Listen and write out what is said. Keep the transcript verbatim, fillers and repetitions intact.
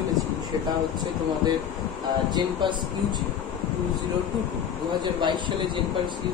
চলেছি সেটা হচ্ছে তোমাদের JENPAS U G two zero two two। দু হাজার বাইশ সালে জেনপাস।